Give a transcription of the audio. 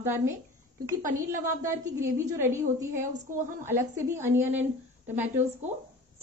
में, क्योंकि पनीर लबाबदार की ग्रेवी जो रेडी होती है उसको हम अलग से भी onion and tomatoes को।